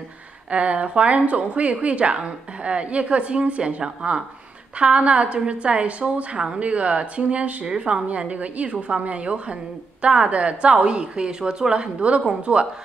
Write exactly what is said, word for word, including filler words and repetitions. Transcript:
呃，华人总会会长呃叶克清先生啊，他呢就是在收藏这个青田石方面，这个艺术方面有很大的造诣，可以说做了很多的工作。